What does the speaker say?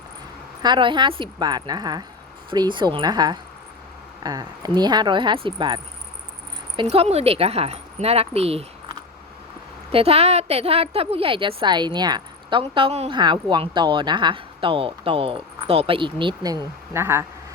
550 บาทนะคะ ฟรีส่งนะคะ อันนี้ 550 บาท เป็นข้อมือเด็กอะค่ะ น่ารักดี แต่ถ้าผู้ใหญ่จะใส่เนี่ย ต้องหาห่วงต่อนะคะ ต่อไปอีกนิดนึงนะคะ